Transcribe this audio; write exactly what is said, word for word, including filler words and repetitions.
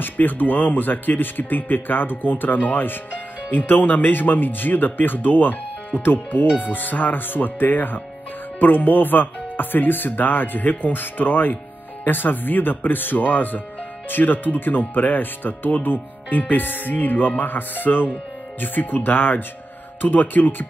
Perdoamos aqueles que têm pecado contra nós. Então, na mesma medida, perdoa o teu povo, sara a sua terra, promova a felicidade, reconstrói essa vida preciosa, tira tudo que não presta, todo empecilho, amarração, dificuldade, tudo aquilo que